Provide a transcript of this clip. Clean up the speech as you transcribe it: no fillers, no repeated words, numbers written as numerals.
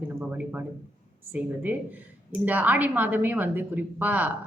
நம்ம வழிபாடு செய்வது. இந்த ஆடி மாதமே வந்து குறிப்பாக.